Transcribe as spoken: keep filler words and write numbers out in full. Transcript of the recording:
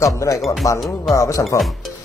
Cầm cái này các bạn bắn vào cái sản phẩm.